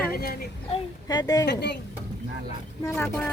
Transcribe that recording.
แพะเด้ง น่ารัก น่ารักมาก.